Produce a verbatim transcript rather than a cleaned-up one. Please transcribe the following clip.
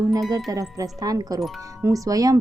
નગર તરફ પ્રસ્થાન કરો. હું સ્વયં.